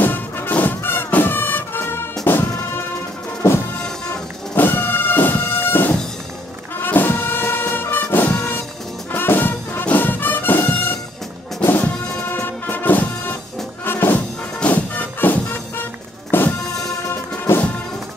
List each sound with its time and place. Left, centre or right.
0.0 s music: left
4.6 s bagpipes: left
6.8 s music: left
14.6 s music: left